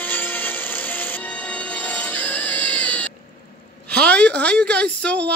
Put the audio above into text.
How you guys still